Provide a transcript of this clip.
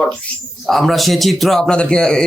আমরা সেই চিত্র আপনাদেরকে।